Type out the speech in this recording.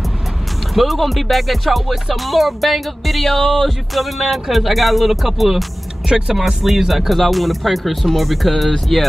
But we're gonna be back at y'all with some more banger videos, you feel me, man? Because I got a little couple of tricks up my sleeves because I want to prank her some more because, yeah.